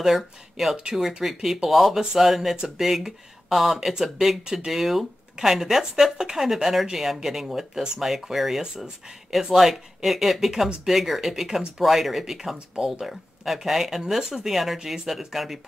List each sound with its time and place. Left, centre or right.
0.0 s speech: centre
12.7 s speech: right
13.0 s speech: centre